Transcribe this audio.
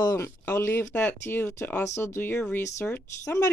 I'll leave that to you to also do your research. Somebody